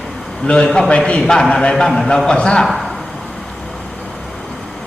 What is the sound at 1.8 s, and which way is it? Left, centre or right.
Speech, centre.